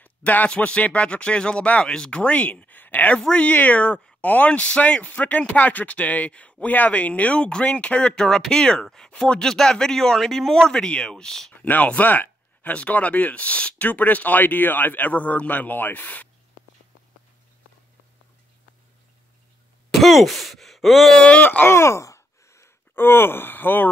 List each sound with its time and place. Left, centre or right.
0.0 s a sound: left
0.5 s speech: left
3.2 s a man's voice: centre
3.5 s a man's voice: left; by 11.5 s centre
11.5 s speech: left
19.9 s speech: centre
21.2 s speech: left
21.6 s sigh: left
22.9 s speech: left